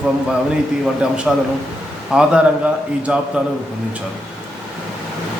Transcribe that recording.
అవినీతి వంటి అంశాలను ఆధారంగా ఈ జాబితాను రూపొందించారు.